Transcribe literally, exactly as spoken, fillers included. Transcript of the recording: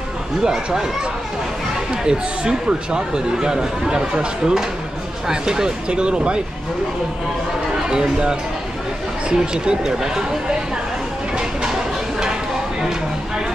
You gotta try this. It's super chocolatey. You got a, you got a fresh spoon? Just take a, take a little bite and uh, see what you think there, Becky.